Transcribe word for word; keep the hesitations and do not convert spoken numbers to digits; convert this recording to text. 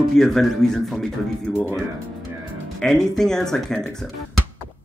Would be a valid reason for me to leave you all. Yeah, yeah, yeah. Anything else I can't accept.